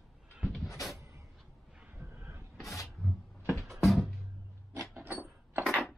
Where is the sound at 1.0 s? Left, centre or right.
Right.